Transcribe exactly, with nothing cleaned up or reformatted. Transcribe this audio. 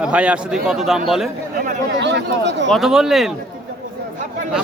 ভাই আসছে, দেখি কত দাম বলে। কত বললেন?